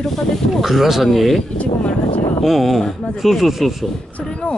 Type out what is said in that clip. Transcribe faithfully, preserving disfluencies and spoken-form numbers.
白壁と黒さにいちごーまるはちをうんうん。混ぜて、そうそうそうそう。それの。